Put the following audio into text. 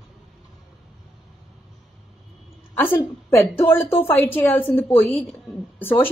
అసలు పెద్దోళ్లతో ఫైట్ చేయాల్సింది పోయి సోషల్